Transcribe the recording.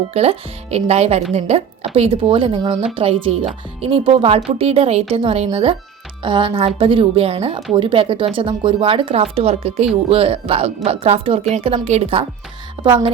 പൂക്കൾ ഉണ്ടായി വരുന്നുണ്ട്. അപ്പോൾ ഇതുപോലെ നിങ്ങളൊന്ന് ട്രൈ ചെയ്യുക. ഇനിയിപ്പോൾ വാൾപുട്ടിയുടെ റേറ്റ് എന്ന് പറയുന്നത് 40 രൂപയാണ്. അപ്പോൾ ഒരു പാക്കറ്റ് വാങ്ങിച്ചാൽ നമുക്ക് ഒരുപാട് ക്രാഫ്റ്റ് വർക്കിനൊക്കെ നമുക്ക് എടുക്കാം. അപ്പോൾ അങ്ങനെ.